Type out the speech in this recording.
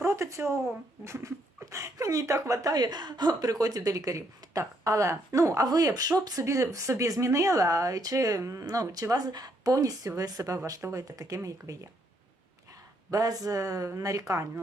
Проти цього. Мені і так хватає приходів до лікарів. Так, але, ну, а ви б що б собі змінили, чи вас повністю ви себе влаштовуєте такими, як ви є? Без нарікань. Ну.